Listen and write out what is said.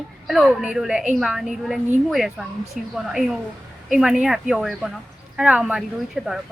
အဲ့လိုနေလို့လဲအိမ်မှာနေလို့လဲငြီးငွေ့တယ်ဆိုတာမရှိဘူးပေါ့နော်အိမ်မှာနေရပျော်တယ်ပေါ့နော်အဲ့ဒါအောင်မှဒီလိုကြီးဖြစ်သွားတော့။